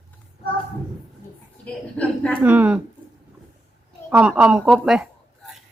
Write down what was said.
อ่อมกบเลย